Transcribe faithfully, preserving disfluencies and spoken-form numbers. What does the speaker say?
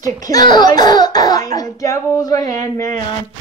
Stick him knife. I am the devil's right hand man.